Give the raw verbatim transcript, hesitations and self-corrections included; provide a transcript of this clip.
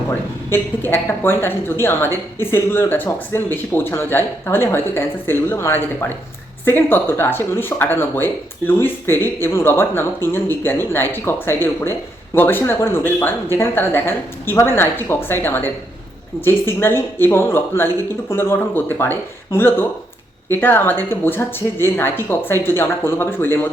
করে। এর থেকে একটা পয়েন্ট আছে, যদি আমাদের এই সেলগুলোর কাছে অক্সিজেন বেশি পৌঁছানো যায়, তাহলে হয়তো ক্যান্সার সেলগুলো মারা যেতে পারে। সেকেন্ড তত্ত্বটা আসে উনিশশো আটানব্বইয়ে লুইস ফেরিট এবং রবার্ট নামক তিনজন বিজ্ঞানী নাইট্রিক অক্সাইডের উপরে গবেষণা করে নোবেল পান, যেখানে তারা দেখান কিভাবে নাইট্রিক অক্সাইড আমাদের যে সিগন্যালিং এবং রক্তনালীকে কিন্তু পুনর্গঠন করতে পারে। মূলত এটা আমাদেরকে বোঝাচ্ছে যে নাইট্রিক অক্সাইড যদি আমরা কোনোভাবে শরীরের মধ্যে